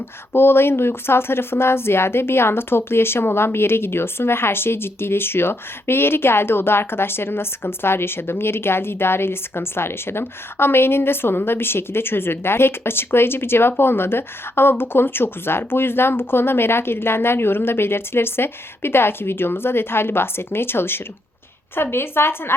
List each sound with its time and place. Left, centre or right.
0.3 s a woman's voice: left